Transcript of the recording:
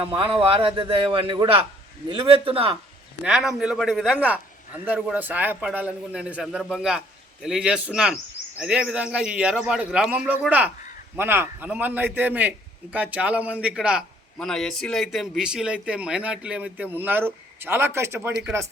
మానవ ఆరాధ్య దైవాన్ని కూడా నిలువెత్తున జ్ఞానం నిలబడే విధంగా అందరూ కూడా సహాయపడాలని కూడా నేను ఈ సందర్భంగా తెలియజేస్తున్నాను. అదేవిధంగా ఈ ఎర్రబాడు గ్రామంలో కూడా మన హనుమన్న అయితేమి ఇంకా చాలామంది ఇక్కడ మన ఎస్సీలు అయితే, బీసీలు అయితే, మైనార్టీలు ఏమైతే ఉన్నారు, చాలా కష్టపడి ఇక్కడ.